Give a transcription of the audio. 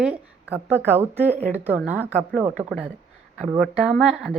கப்பை கவுத்து எடுத்தோன்னா கப்பில் ஒட்டக்கூடாது. அப்படி ஒட்டாமல் அந்த.